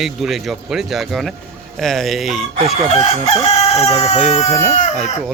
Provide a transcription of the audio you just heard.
দূরে জব করি, যার কারণে এই পরিষ্কার পরিচ্ছন্নতা ওইভাবে হয়ে ওঠে না। আর একটু।